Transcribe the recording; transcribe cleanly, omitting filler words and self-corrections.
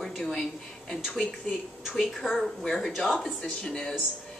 We're doing and tweak her where her jaw position is.